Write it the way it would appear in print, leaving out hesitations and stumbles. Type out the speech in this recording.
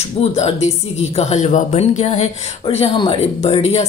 खुशबूदार देसी घी का हलवा बन गया है और यह हमारे बढ़िया।